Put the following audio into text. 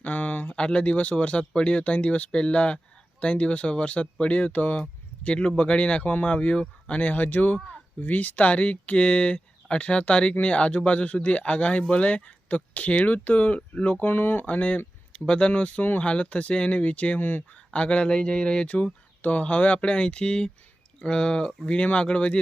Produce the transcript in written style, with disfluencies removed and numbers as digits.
આટલા દિવસ વરસાદ પડ્યો, 3 દિવસ પહેલાં 3 દિવસ વરસાદ પડ્યો તો કેટલું બગાડી નાખવામાં આવ્યું અને હજુ 20 તારીખ કે 18 તારીખની આજુબાજુ સુધી આગાહી બોલે તો ખેડૂત લોકોનું અને બધાનું શું હાલત થશે એને વિશે હું આગળ લઈ જઈ રહ્યો છું. તો હવે આપણે અહીંથી વિડીયોમાં આગળ વધીએ.